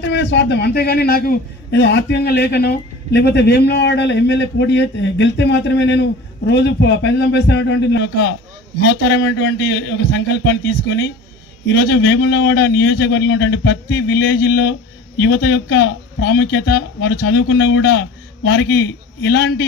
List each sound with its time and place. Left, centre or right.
0.0 s a man's voice: left